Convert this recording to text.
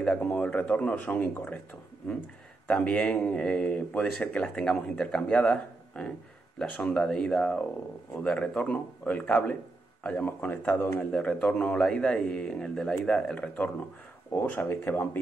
Ida como el retorno son incorrectos. También puede ser que las tengamos intercambiadas, la sonda de ida o de retorno, o el cable, hayamos conectado en el de retorno la ida y en el de la ida el retorno. O sabéis que van